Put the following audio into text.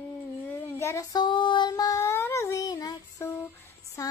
Gyere, szól már az ének szó.